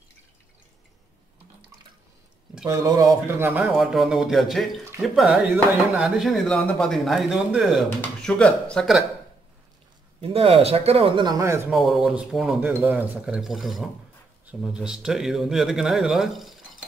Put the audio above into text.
இப்போ இதில் ஒரு ஹாஃப் லிட்டர் நம்ம வாட்டர் வந்து ஊற்றியாச்சு. இப்போ இதில் இன் அடிஷன் இதில் வந்து பார்த்திங்கன்னா இது வந்து சுகர், சர்க்கரை. இந்த சர்க்கரை வந்து நம்ம சும்மா ஒரு ஸ்பூன் வந்து இதில் சர்க்கரை போட்டுடுறோம். சும்மா ஜஸ்ட்டு இது வந்து எதுக்குன்னா இதில்